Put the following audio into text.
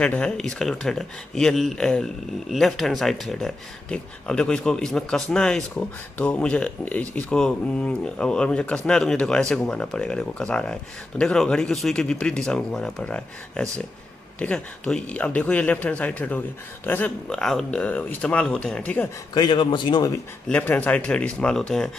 है, इसका जो थ्रेड है ये left hand side thread है, ठीक। अब देखो इसको इसमें कसना है इसको, तो मुझे इसको और मुझे कसना है तो मुझे देखो ऐसे घुमाना पड़ेगा, देखो कसा रहा है तो देख रहे हो घड़ी की सुई के विपरीत दिशा में घुमाना पड़ रहा है ऐसे, ठीक है। तो अब देखो ये left hand side thread हो गया। तो ऐसे इस्तेमाल होते हैं, ठीक है। कई जगह मशीनों में भी left hand side thread इस्तेमाल होते हैं।